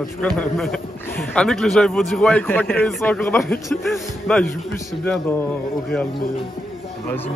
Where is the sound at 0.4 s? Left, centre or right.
Centre.